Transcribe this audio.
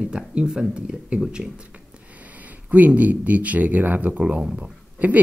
Infantile, egocentrica. Quindi, dice Gherardo Colombo, è vero.